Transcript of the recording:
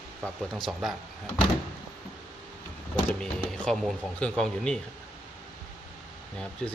ฝาเปิดทั้งสองด้านนะครับ ก็จะมีข้อมูลของเครื่องกรองอยู่นี่ครับ นะครับชื่อ